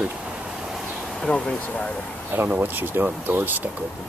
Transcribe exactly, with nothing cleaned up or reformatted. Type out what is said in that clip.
I don't think so either. I don't know what she's doing. The door's stuck open.